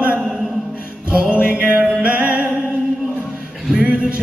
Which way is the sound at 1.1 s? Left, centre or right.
Right.